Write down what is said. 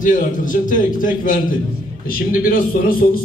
Diğer arkadaşa tek tek verdi. Şimdi biraz sonra soru.